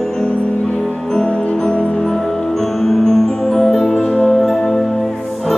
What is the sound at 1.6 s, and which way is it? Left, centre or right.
Music, centre.